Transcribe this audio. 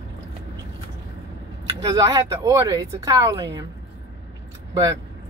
Because I have to order it. It's a call in. But